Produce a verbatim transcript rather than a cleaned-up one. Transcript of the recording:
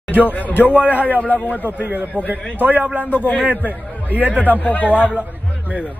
Yo, yo voy a dejar de hablar con estos tigres porque estoy hablando con este y este tampoco habla. Mira.